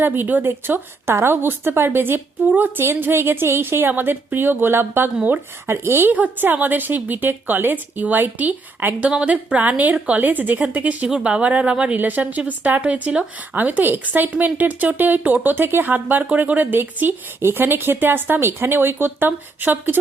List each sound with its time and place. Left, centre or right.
0.0 s a woman's voice: right